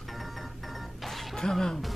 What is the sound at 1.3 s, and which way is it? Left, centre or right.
Music, centre.